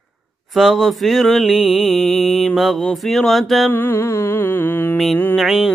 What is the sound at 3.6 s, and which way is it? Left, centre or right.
Mantra, left.